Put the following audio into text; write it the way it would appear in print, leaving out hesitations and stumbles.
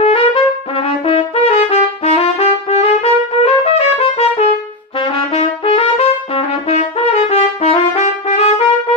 (no speech)